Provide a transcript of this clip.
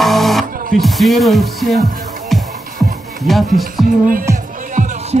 Тестирую всех. Я тестирую.